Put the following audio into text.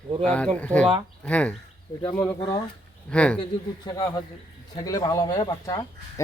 গরু একদম তোলা। হ্যাঁ। এটা মনে করো 1 কেজি দুধ ছেঁকা ছেঁকলে ভালো হবে বাচ্চা।